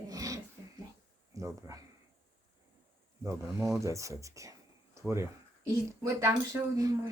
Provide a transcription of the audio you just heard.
Добре. Добре, молодець все-таки. Твори. І от там ще одну.